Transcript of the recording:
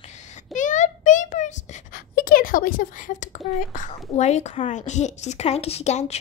They had papers. I can't help myself. I have to cry. Why are you crying? She's crying because she got in